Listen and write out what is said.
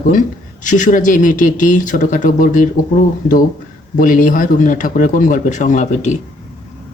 শিশুরা যে মেয়েটি একটি ছোটখাটো বর্গীর উপদ্রব বলিলেই হয়, রবীন্দ্রনাথ ঠাকুরের কোন গল্পের সংলাপ এটি?